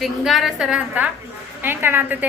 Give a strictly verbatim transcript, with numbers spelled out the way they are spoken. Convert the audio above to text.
ಶೃಂಗಾರ ಸರ ಅಂತ. ಹೆಂಗೆ ಕಾಣತೈತೆ?